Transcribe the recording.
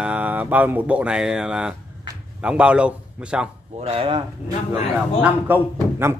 Bao một bộ này là đóng bao lâu mới xong? Bộ này thường là 5 công. 5.